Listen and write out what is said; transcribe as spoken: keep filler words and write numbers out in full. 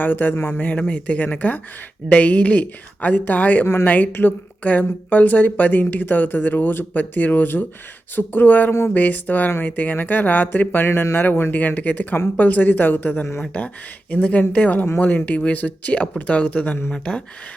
తాగుతుంది మా మేడం అయితే కనుక డైలీ. అది తాగి నైట్లో కంపల్సరీ పదింటికి తాగుతుంది రోజు, ప్రతిరోజు. శుక్రవారము బేస్తవారం అయితే కనుక రాత్రి పన్నెండున్నర ఒంటి గంటకైతే కంపల్సరీ తాగుతుంది అనమాట. ఎందుకంటే వాళ్ళ అమ్మోళ్ళ ఇంటికి పోయేసి వచ్చి అప్పుడు తాగుతుంది అనమాట.